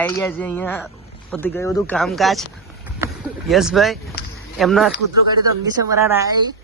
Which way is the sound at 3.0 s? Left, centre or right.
Centre.